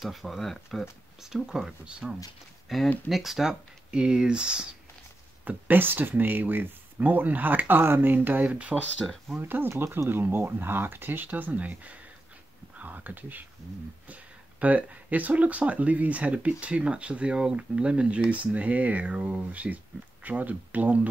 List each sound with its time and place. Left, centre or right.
0.0 s speech: centre
1.2 s speech: centre
2.7 s speech: centre
5.4 s speech: right
9.8 s speech: right
10.0 s speech: right
11.2 s speech: right
18.3 s speech: right